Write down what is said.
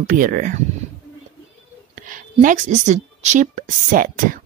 Computer. Next is the chipset.